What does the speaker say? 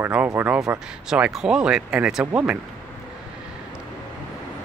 And over and over. So I call it, and it's a woman.